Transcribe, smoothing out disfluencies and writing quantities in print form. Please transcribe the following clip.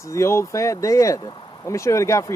This is the old fat dad. Let me show you what I got for you.